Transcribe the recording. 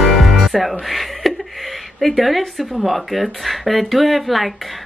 So they don't have supermarkets, but they do have like